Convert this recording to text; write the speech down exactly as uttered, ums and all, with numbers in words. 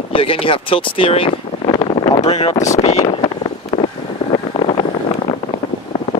Again, you have tilt steering. I'll bring her up to speed.